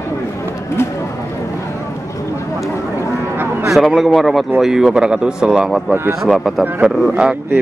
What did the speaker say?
Assalamualaikum warahmatullahi wabarakatuh. Selamat pagi, selamat beraktivitas.